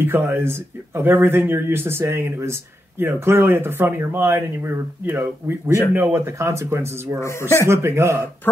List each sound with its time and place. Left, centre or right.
0.0 s speech: right
7.2 s speech: left
7.6 s speech: right